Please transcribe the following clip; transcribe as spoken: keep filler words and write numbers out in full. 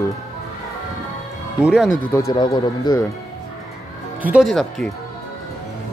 노래하는 두더지라고 여러분들. 두더지 잡기.